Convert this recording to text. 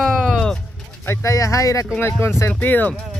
Ahí está Yajaira con el consentido.